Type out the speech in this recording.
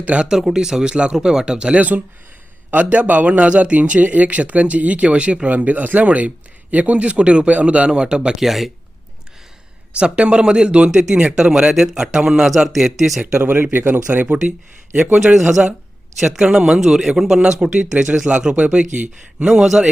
73 कोटी 26 लाख रुपये वाटप झाले असून अद्याप 52,301 शेतकऱ्यांची ई-केवायसी प्रलंबित असल्यामुळे 29 कोटी रुपये अनुदान वाटप बाकी आहे. सप्टेंबरमधील 2 ते 3 हेक्टर मर्यादेत 58,033 हेक्टरवरील पीक नुकसानीपोटी 39,000 शेतकऱ्यांना मंजूर 49 कोटी 43 लाख रुपयेपैकी 9,000.